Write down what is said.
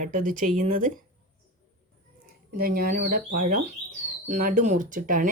കേട്ടോ ഇത് ചെയ്യുന്നത്. ഇത് ഞാനിവിടെ പഴം നടുമുറിച്ചിട്ടാണ്.